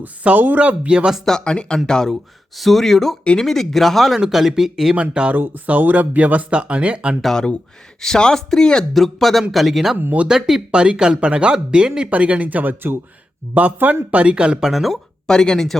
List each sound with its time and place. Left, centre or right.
0.0 s speech: right
1.2 s speech: centre
5.3 s speech: right
7.3 s speech: centre
10.0 s speech: right
10.2 s speech: centre; by 14.0 s right
14.1 s speech: right
14.7 s speech: centre
15.3 s speech: centre